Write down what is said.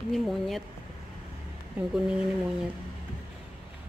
Ini monyet. Yang kuning ini monyet.